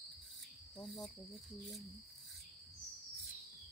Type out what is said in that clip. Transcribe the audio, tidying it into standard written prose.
Con lọt cái gì.